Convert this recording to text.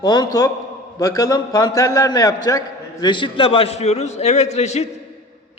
10 top. Bakalım Panterler ne yapacak? Reşit'le başlıyoruz. Evet Reşit.